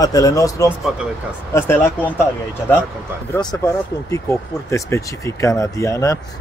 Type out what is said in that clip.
Spatele nostru. Spatele casei. Asta e lacul Ontario aici, da? Lacul Ontario. Vreau să vă arăt un pic o curte specific canadiană.